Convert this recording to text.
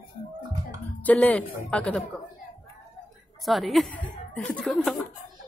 చెల్లే పక్క తప్పుకో, సారీ.